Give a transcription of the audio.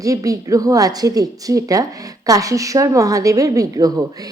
যে বিগ্রহ আছে দেখছি, এটা কাশীশ্বর মহাদেবের বিগ্রহ।